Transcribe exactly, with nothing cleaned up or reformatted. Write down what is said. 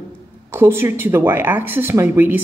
Closer to the y-axis, my radius